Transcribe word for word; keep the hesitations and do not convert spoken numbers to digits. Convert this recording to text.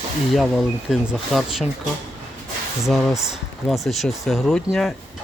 І я, Валентин Захарченко. Зараз двадцять шосте грудня.